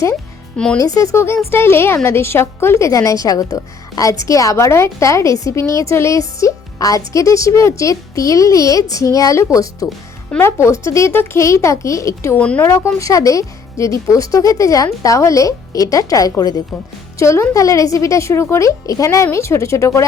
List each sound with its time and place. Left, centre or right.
0.5 s speech: centre
0.8 s a woman's voice: left
12.4 s a woman's voice: centre
12.6 s a woman's voice: left